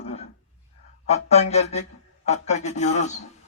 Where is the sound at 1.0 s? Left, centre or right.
Centre.